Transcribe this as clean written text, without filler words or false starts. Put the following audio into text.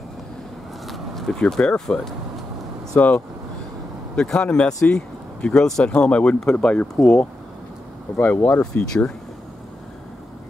If you're barefoot. So they're kind of messy. If you grow this at home, I wouldn't put it by your pool or by a water feature.